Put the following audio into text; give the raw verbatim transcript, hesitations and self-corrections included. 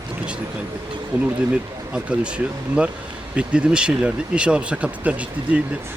Geçidi kaybettik. Onur Demir arkadaşı. Bunlar beklediğimiz şeylerdi. İnşallah bu sakatlıklar ciddi değildir.